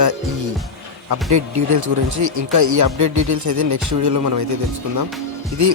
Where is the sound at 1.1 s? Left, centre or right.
Right.